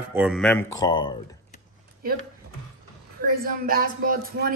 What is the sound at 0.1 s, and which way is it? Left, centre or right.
Speech, centre.